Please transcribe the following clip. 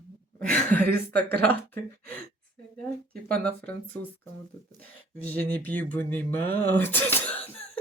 Аристократи сидять, типа на французькому тут. Вже не п'ю, бо нема. От.